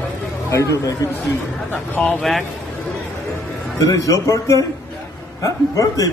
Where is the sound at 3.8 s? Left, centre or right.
Left.